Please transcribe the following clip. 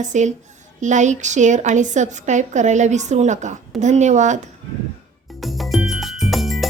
असेल like, share आणि subscribe करायला विसरू नका. धन्यवाद.